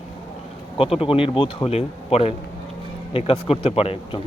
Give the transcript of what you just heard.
কতটুকু নির্বোধ হলে পরে এই কাজ করতে পারে একজন।